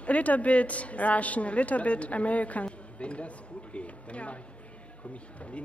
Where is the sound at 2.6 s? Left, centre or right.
Left.